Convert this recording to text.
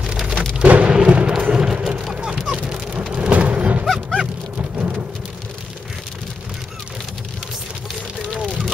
Bro.